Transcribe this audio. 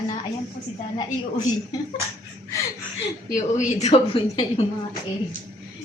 Ayan po si Dana, iuwi niya. Iuwi daw po niya yung mga egg.